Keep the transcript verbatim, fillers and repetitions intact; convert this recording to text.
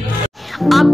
आप।